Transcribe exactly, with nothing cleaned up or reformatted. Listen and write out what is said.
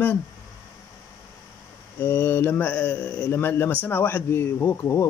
آه لما آه لما لما سمع واحد وهو وهو.